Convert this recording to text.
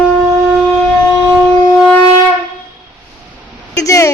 যে।